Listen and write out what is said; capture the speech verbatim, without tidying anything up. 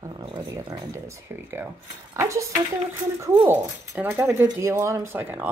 I don't know where the other end is. Here you go. I just thought they were kind of cool, and I got a good deal on them, so I can